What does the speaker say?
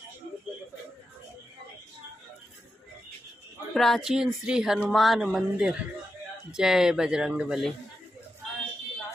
प्राचीन श्री हनुमान मंदिर। जय बजरंगबली।